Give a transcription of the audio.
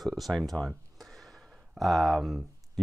At the same time.